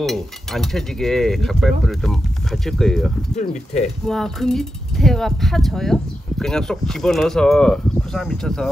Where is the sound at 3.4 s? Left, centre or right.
Centre.